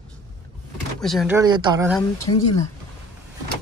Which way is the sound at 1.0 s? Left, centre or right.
Centre.